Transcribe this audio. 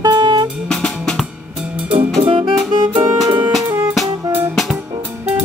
(no speech)